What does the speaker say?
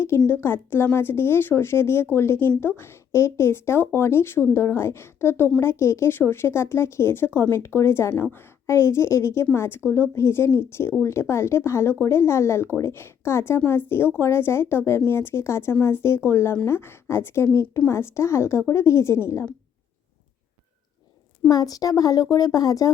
কিন্তু কাতলা মাছ দিয়ে সর্ষে দিয়ে করলে কিন্তু এর টেস্টটাও অনেক সুন্দর হয়। তো তোমরা কে কে সর্ষে কাতলা খেয়েছো কমেন্ট করে জানাও। আর এই যে এদিকে মাছগুলো ভেজে নিচ্ছি উল্টে পাল্টে ভালো করে লাল লাল করে। কাঁচা মাছ দিয়েও করা যায়, তবে আমি আজকে কাঁচা মাছ দিয়ে করলাম না, আজকে আমি একটু মাছটা হালকা করে ভেজে নিলাম। মাছটা ভালো করে ভাজা।